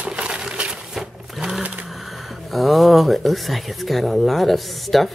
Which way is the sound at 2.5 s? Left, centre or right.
Centre.